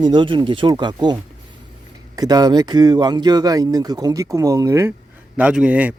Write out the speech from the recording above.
넣어주는 게 좋을 것 같고, 그 다음에 그 왕겨가 있는 그 공기구멍을 나중에